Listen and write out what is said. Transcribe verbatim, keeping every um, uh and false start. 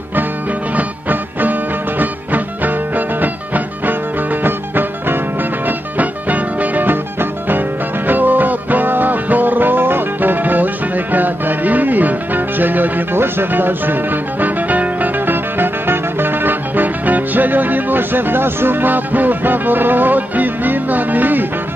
Όπα χωρώ το φως με καταλεί, σε λιώνει μου σε φτάσου. Σε λιώνει μου σε φτάσου, μα που θα βρω τη δύναμη.